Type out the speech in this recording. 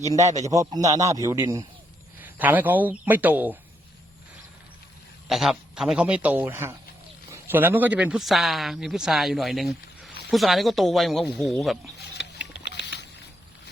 กินได้แต่เฉพาะหน้าผิวดิน ทำให้เขาไม่โต นะครับทำให้เขาไม่โตนะฮะ ส่วนนั้นก็จะเป็นพุทรามีพุทราอยู่หน่อยหนึ่งพุทรานี่ก็โตไวเหมือนกันโอ้โหแบบ